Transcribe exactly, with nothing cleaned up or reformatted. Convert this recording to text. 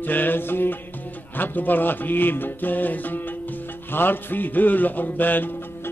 التازي عبد إبراهيم التازي حارت فيه العربان.